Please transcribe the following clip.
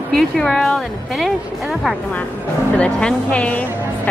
Future World and finish in the parking lot. So the 10K.